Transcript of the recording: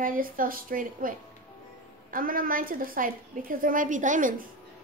I just fell straight. Wait. I'm going to mine to the side because there might be diamonds.